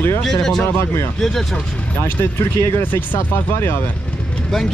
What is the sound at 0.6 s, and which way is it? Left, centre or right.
Speech, left.